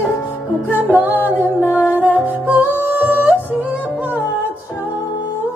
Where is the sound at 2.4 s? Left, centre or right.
Right.